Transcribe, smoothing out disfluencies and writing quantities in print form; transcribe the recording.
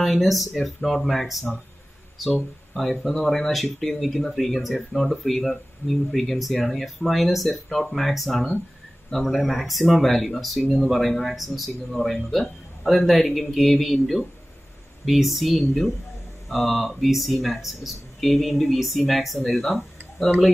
Minus F naught max ആണ്. So F എന്ന് പറയുന്ന ഷിഫ്റ്റ് ചെയ്ത് നിൽക്കുന്ന frequency, F naught free running ഫ്രീക്വൻസിയാണ്. F minus F naught max ആണ് നമ്മുടെ മാക്സിമം വാല്യൂ. ആ സ്വിംഗ് എന്ന് പറയുന്നത്, മാക്സിമം സ്വിംഗ് എന്ന് പറയുന്നത് അതെന്തായിരിക്കും? Kv into Vc into Vc max, Kv into Vc max എന്ന് എഴുതാം. അത് നമ്മൾ.